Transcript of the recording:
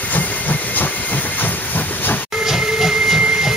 (no speech)